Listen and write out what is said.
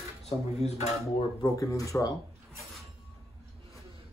So I'm gonna use my more broken in trowel.